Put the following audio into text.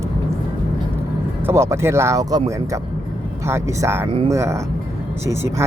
เขาบอกประเทศลาวก็เหมือนกับ ภาคอีสานเมื่อ 40-50